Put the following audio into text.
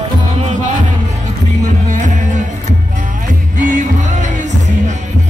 Como vai a primavera e vem assim.